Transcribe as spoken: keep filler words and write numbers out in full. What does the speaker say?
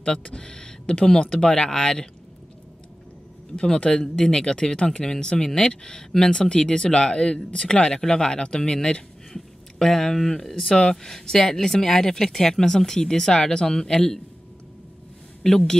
At det på en måte bare er på en måte de negative tankene mine som vinner, men samtidig så, la, så klarer jeg ikke å la være at de vinner. Um, så, så jeg liksom, jeg er reflektert, men samtidig så er det sånn jeg, logi,